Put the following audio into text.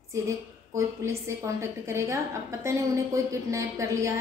सीधे कोई पुलिस से कांटेक्ट करेगा। अब पता नहीं उन्हें कोई किडनैप कर लिया है।